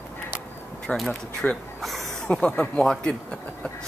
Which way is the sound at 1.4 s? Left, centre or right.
Left.